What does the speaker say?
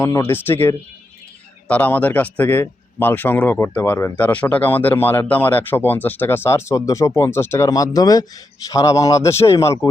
অন্য ডিস্ট্রিক্টের, তারা আমাদের কাছ থেকে মাল সংগ্রহ করতে পারবেন। 1300 টাকা আমাদের মালের দাম আর 150 টাকা চার্জ, 1450 টাকার মাধ্যমে সারা বাংলাদেশে এই মাল।